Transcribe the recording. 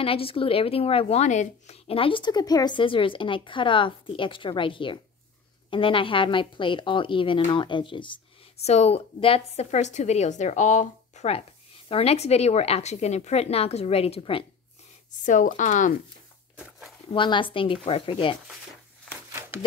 And I just glued everything where I wanted, and I just took a pair of scissors and I cut off the extra right here. And then I had my plate all even on all edges. So that's the first two videos. They're all prep. So our next video, we're actually going to print now because we're ready to print. So one last thing before I forget.